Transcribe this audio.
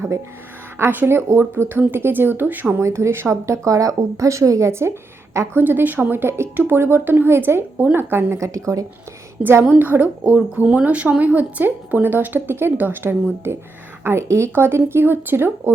হবে। আসলে ওর প্রথম থেকে যেহেতু সময় ধরে সবটা করা অভ্যাস হয়ে গেছে, এখন যদি সময়টা একটু পরিবর্তন হয়ে যায় ও না কান্নাকাটি করে। যেমন ধরো ওর ঘুমানোর সময় হচ্ছে 9:45টার থেকে 10টার মধ্যে, আর এই কদিন কি হচ্ছিল, ওর